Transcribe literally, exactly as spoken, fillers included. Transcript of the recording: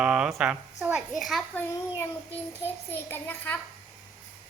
องสาม สวัสดีครับ วันนี้เรามากิน เค เอฟ ซี กันนะครับ